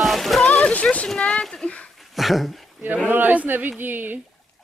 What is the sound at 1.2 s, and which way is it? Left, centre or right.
Speech, left.